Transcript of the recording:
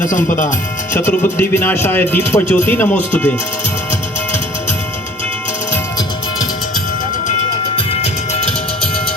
संपदा शत्रुबुद्धी विनाशाय दीपज्योती नमोस्तुते.